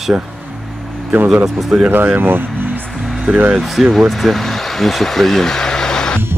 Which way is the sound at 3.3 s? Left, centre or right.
Centre.